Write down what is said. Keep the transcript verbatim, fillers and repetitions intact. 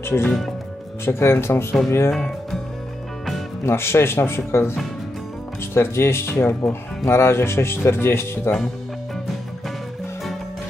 Czyli przekręcam sobie na sześć na przykład czterdzieści albo na razie sześć czterdzieści tam.